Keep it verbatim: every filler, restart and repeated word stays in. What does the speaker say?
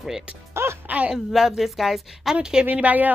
Oh, I love this, guys. I don't care if anybody else.